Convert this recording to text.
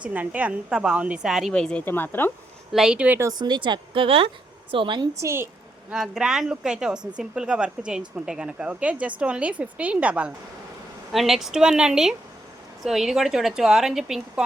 వచ్చిందంటే అంత బాగుంది. శారీ వైజ్ అయితే మాత్రం లైట్ వెయిట్ వస్తుంది చక్కగా. సో మంచి గ్రాండ్ లుక్ అయితే వస్తుంది సింపుల్గా వర్క్ చేయించుకుంటే కనుక. Okay, just only 1599. And next one అండి. సో ఇది కూడా చూడొచ్చు, ఆరెంజ్ పింక్.